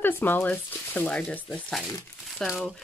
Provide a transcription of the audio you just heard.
The smallest to largest this time. So